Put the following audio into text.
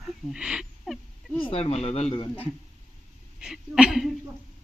ఇస్తాడు మళ్ళీ వదలడు దాన్ని.